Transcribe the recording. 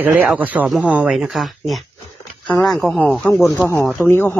ก็เลยเอากระสอบมาห่อไว้นะคะ เนี่ย ข้างล่างก็ห่อ ข้างบนก็ห่อ ตรงนี้ก็ห่อ